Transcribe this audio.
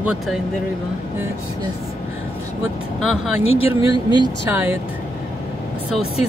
Water in the river. Yes. Вот, ага, Нигер мельчает. So see.